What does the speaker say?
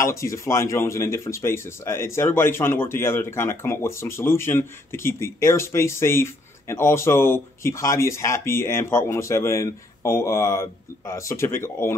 Of flying drones and in different spaces. It's everybody trying to work together to kind of come up with some solution to keep the airspace safe and also keep hobbyists happy and Part 107 certificate.